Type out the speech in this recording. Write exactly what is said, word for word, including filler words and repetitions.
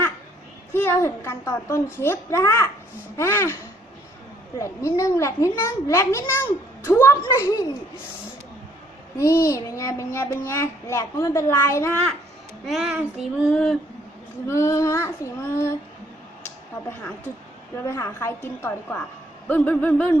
ที่เราเห็นกันตอนต้นคลิปนะฮะอ่า แหลกนิดนึงแหลกนิดนึงแหลกนิดนึงชวบนี่ นี่เป็นไงเป็นไงเป็นไงแหลกก็ไม่เป็นไรนะฮะแม่สีมือสีมือฮะสีมือ เราไปหาจุดเราไปหาใครกินต่อดีกว่าบึ้นบึ้นบึ้นบึ้น